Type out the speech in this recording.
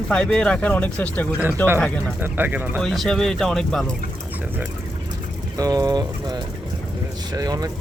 5-এ রাখার অনেক চেষ্টা করি, ওটাও থাকে না। থাকে না, না। ওই হিসাবে এটা অনেক ভালো। আচ্ছা, যাক। তো অনেক।